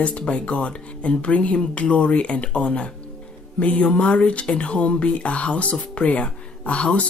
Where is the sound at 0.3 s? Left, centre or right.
Left.